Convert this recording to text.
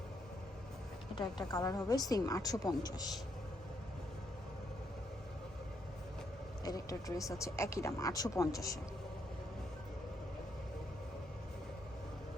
এটা একটা কালার হবে, সেম 850। এর একটা ড্রেস আছে, একই দাম 850-এ।